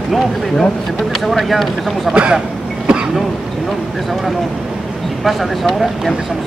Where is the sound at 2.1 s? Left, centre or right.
Right.